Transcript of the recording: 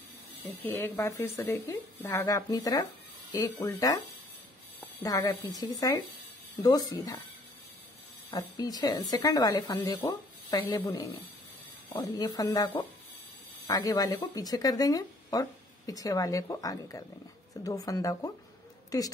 देखिए एक बार फिर से देखिए, धागा अपनी तरफ, एक उल्टा, धागा पीछे की साइड, दो सीधा, और पीछे सेकंड वाले फंदे को पहले बुनेंगे और ये फंदा को आगे वाले को पीछे कर देंगे और पीछे वाले को आगे कर देंगे। तो दो फंदा को ट्विस्ट।